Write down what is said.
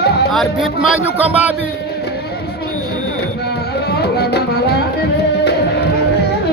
Arbitre may ñu combat bi.